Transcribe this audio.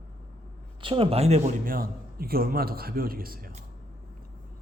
층을 많이 내버리면 이게 얼마나 더 가벼워지겠어요.